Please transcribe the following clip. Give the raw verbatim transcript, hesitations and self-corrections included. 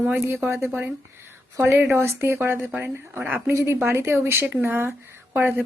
দিয়ে করাতে পারেন, ফলের রস দিয়ে করাতে পারেন। আর আপনি যদি বাড়িতে অভিষেক না করাতে।